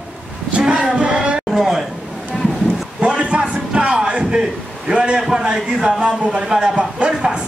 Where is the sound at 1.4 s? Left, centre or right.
Centre.